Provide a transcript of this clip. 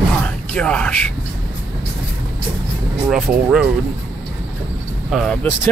My gosh. Rough old road. This